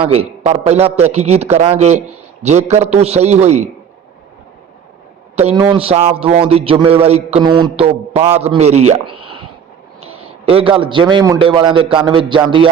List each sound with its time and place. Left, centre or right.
0.0 s a man's voice: right
5.4 s a man's voice: right
8.9 s a sound: centre
10.2 s a man's voice: right